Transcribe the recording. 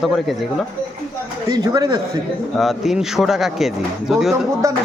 কত করে কেজি এগুলো? 300 করে বেচছি। 300 টাকা কেজি। যদিও।